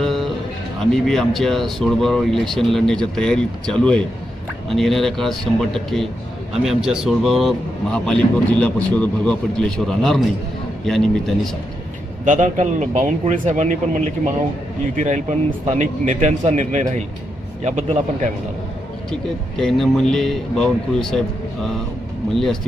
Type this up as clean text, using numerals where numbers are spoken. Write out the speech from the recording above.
आम्ही बी आमच्या सोडबारावर इलेक्शन लढण्याच्या तयारी चालू आहे आणि येणाऱ्या काळात 100% आम्ही आमच्या सोडबारावर महापालिकेवर, जिल्हा परिषदेवर भगवा फडकल्याशिवाय राहणार नाही, या निमित्ताने सांगतो. दादा, काल बावनकुळे साहेबांनी पण म्हणले की महायुती राहील, पण स्थानिक नेत्यांचा निर्णय राहील. याबद्दल आपण काय म्हणणार? ठीक आहे, त्यांना म्हणले, बावनकुळे साहेब म्हणले असतील.